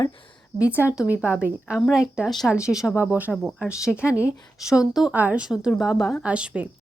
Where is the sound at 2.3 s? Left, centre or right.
Centre.